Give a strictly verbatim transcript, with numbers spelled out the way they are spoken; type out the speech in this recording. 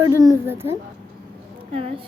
Gördünüz zaten. Evet.